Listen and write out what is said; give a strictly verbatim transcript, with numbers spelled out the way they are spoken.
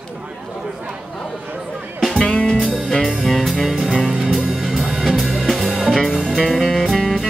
(no speech)